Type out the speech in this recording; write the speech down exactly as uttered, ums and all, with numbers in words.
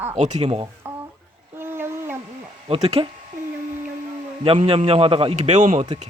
어떻게 먹어? 어, 냠냠냠. 어떻게? 냠냠냠. 냠냠냠 하다가 이게 매우면 어떻게?